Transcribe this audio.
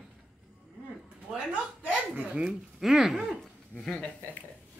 Buenos tenders.